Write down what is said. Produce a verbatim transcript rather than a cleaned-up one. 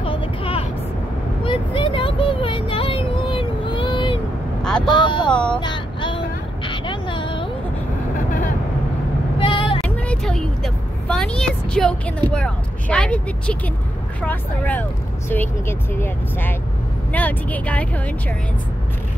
Call the cops. What's the number for nine one one? I don't know. Um, not, um, I don't know. Well, I'm gonna tell you the funniest joke in the world. Sure. Why did the chicken cross the road? So we can get to the other side. No, to get Geico insurance.